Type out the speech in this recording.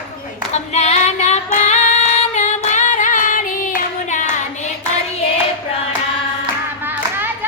યમુનાના પાન મહારાણી યમુનાને કરીએ પ્રણામ.